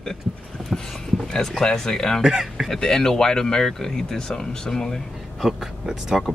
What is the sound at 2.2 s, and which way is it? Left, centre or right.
Music, centre.